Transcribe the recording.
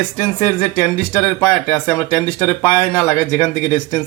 রেজিস্ট্যান্সের যে ট্রানজিস্টারের পায়াটা আছে, আমরা ট্রানজিস্টারের পায়ায় না লাগাই, যেখান থেকে রেজিস্ট্যান্স।